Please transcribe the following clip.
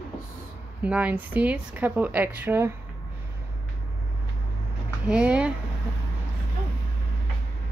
9 seats, couple extra here.